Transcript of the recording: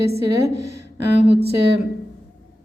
ছেড়ে হচ্ছে।